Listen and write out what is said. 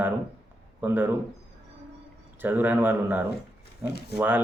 కొందరు చదువురాని వాళ్ళు ఉన్నారు.